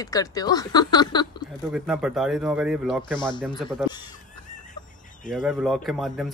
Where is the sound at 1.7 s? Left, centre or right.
Centre.